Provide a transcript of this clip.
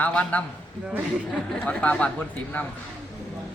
าวันนำ วัดป่าบ้านโพนสิมนำ